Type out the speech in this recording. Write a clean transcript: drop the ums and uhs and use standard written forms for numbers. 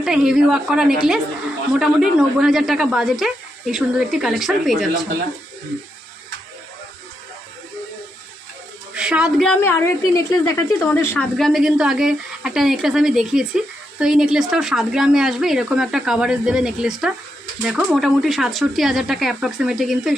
একটা heavy work করা necklace, মোটামুটি 90,000 টাকা বাজেটে এই সুন্দর একটি কালেকশন পেয়ে যাচ্ছে। 7 গ্রামে আরও একটি নেকলেস দেখাচ্ছি তোমাদের। 7 গ্রামে কিন্তু আগে একটা নেকলেস আমি দেখিয়েছি, তো এই নেকলেসটাও 7 গ্রামে আসবে। এরকম একটা কাভারেজ দেবে নেকলেসটা। দেখো, মোটামুটি 67,000 টাকা অ্যাপ্রক্সিমেটলি কিন্তু এই।